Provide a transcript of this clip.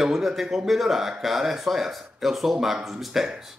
A única tem como melhorar, a cara é só essa. Eu sou o Mago dos Mistérios.